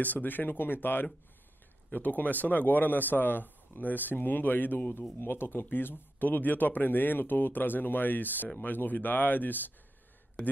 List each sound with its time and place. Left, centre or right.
0.0 s speech: left
1.9 s speech: left